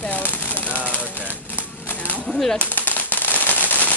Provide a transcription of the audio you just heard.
Sales. Oh, okay. Now.